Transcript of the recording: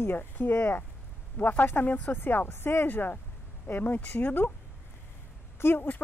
Que é o afastamento social, seja mantido, que os